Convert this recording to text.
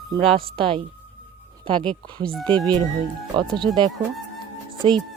রাস্তায় তাকে খুঁজতে বের হই, অথচ দেখো সেই।